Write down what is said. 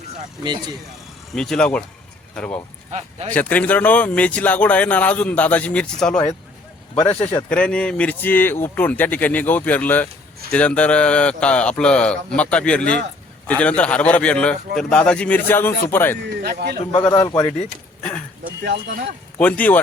मिरची. मिरची लागवड. अरे बाबा, शेतकरी मित्रांनो, मिरची लागवड आहे ना, अजून दादाची मिरची चालू आहेत. बऱ्याचशा शेतकऱ्यांनी मिरची उपटून त्या ठिकाणी गहू पेरलं, त्याच्यानंतर का आपलं मक्का पेरली, त्याच्यानंतर हरभरा पेरलं, तर दादाची मिरची अजून सुपर आहेत. तुम्ही बघत असाल क्वालिटी कोणती.